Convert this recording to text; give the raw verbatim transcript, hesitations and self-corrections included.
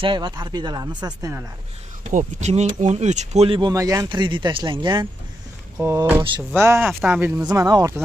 Va torpedalarning sostenalari. Xo'p, ikki ming o'n uch poli bo'lmagan, uch D tashlangan. Xo'sh, va avtomobilimizni mana ortidan.